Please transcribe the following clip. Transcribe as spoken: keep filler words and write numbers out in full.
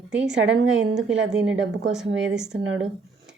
సడన్గా ఎందుకు ఇలా దీన్ని డబ్బు కోసం వేధిస్తున్నాడు?